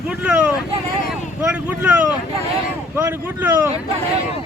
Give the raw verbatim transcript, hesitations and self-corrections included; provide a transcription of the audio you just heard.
గుడ్లు, కోడి గుడ్లు, కోడి గుడ్లు.